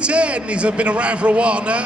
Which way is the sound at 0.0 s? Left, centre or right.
Right.